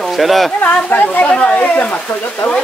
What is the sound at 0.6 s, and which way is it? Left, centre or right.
Speech, left.